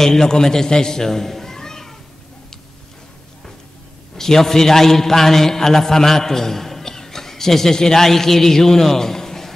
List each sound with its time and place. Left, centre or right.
0.0 s a man's voice: centre
4.2 s a man's voice: centre